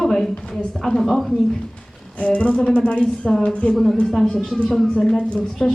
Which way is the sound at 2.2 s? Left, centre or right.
Left.